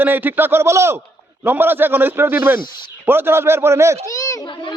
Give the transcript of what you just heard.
নেই, ঠিকঠাক করে বলো। নম্বর আছে এখন, স্পিড দিয়ে দেবেন। পরের জন আসবে এরপরে, নেক্সট।